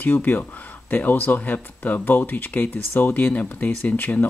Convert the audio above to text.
Tubule, they also have the voltage-gated sodium and potassium channel.